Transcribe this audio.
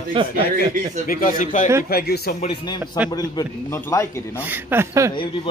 Because if I give somebody's name, somebody will not like it. So everybody.